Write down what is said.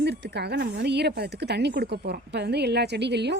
நம்ம வந்து ஈரப்பதத்துக்கு தண்ணி கொடுக்க போகிறோம். இப்போ வந்து எல்லா செடிகளையும்.